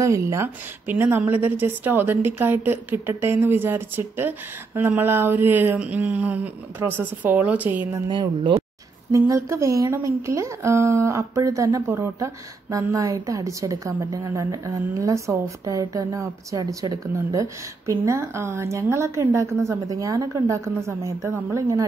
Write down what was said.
ഇല്ല. പിന്നെ നമ്മളിതൊരു ജസ്റ്റ് ഒതൻറ്റിക്കായിട്ട് കിട്ടട്ടെ എന്ന് വിചാരിച്ചിട്ട് നമ്മൾ ആ ഒരു പ്രോസസ്സ് ഫോളോ ചെയ്യുന്നതേ ഉള്ളൂ. നിങ്ങൾക്ക് വേണമെങ്കിൽ അപ്പോഴും തന്നെ പൊറോട്ട നന്നായിട്ട് അടിച്ചെടുക്കാൻ പറ്റും. നല്ല സോഫ്റ്റായിട്ട് തന്നെ അപ്പച്ചി അടിച്ചെടുക്കുന്നുണ്ട്. പിന്നെ ഞങ്ങളൊക്കെ ഉണ്ടാക്കുന്ന സമയത്ത്, ഞാനൊക്കെ ഉണ്ടാക്കുന്ന സമയത്ത് നമ്മളിങ്ങനെ